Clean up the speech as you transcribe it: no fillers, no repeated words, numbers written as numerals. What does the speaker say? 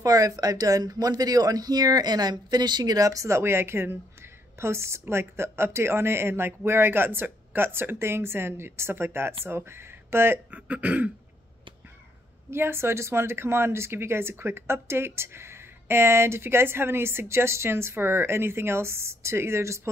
Far, I've done one video on here and I'm finishing it up so that way I can post like the update on it and like where I got certain things and stuff like that. So, but yeah, so I just wanted to come on and just give you guys a quick update. And if you guys have any suggestions for anything else to either just post